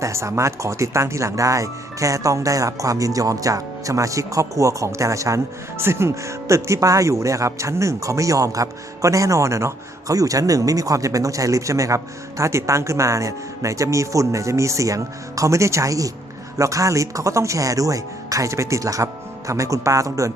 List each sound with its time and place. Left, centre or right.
0.0 s speech: right